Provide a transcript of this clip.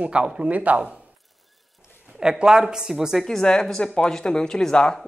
Com cálculo mental. É claro que se você quiser, você pode também utilizar